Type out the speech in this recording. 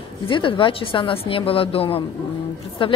Где-то 2 часа нас не было дома. Представляете?